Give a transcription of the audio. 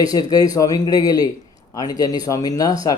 शेतकरी स्वामींकडे गेले आणि त्यांनी स्वामींना.